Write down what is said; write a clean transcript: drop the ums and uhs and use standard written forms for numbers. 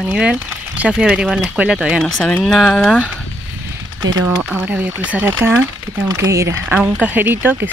Nivel. Ya fui a averiguar la escuela, todavía no saben nada. Pero ahora voy a cruzar acá, que tengo que ir a un cajerito que